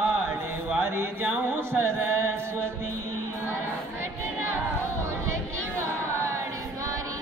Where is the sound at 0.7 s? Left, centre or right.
Right.